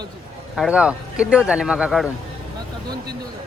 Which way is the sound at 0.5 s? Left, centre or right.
Centre.